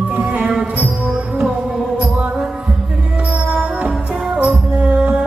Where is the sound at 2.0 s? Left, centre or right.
Right.